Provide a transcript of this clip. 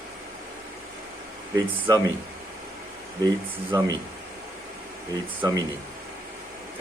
Veitzami, Veitzami, Veitzamini.